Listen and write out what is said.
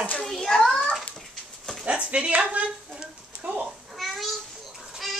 That's video one? Cool. Mommy.